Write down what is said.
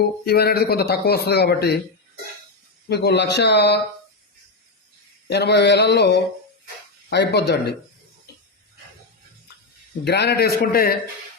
ఇవనేది కొంత తక్కువ వస్తుంది కాబట్టి మీకు 1,80,000లో అయిపోద్దండి. గ్రానైట్ వేసుకుంటే.